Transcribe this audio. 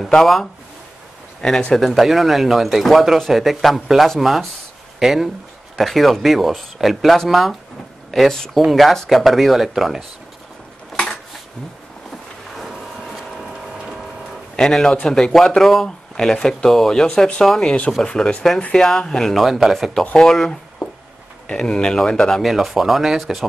Comentaba, en el 71, en el 94 se detectan plasmas en tejidos vivos. El plasma es un gas que ha perdido electrones. En el 84 el efecto Josephson y superfluorescencia, en el 90 el efecto Hall, en el 90 también los fonones, que son